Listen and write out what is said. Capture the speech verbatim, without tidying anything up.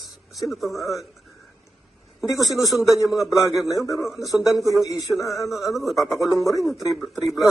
Sino to? Ah, hindi ko sinusundan yung mga vlogger na yun, pero nasundan ko yung issue na ano, ano, papakulong mo rin yung three, three vlogger.